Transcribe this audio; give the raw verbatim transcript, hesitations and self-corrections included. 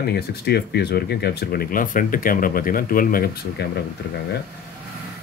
நீங்கள் sixty FPS வரைக்கும் capture பண்ணிக்கலாம். ஃப்ரண்ட் கேமரா பார்த்தீங்கன்னா twelve mega pixel camera கொடுத்துருக்காங்க.